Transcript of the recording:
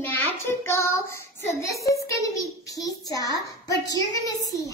Magical. So this is going to be pizza, but you're going to see.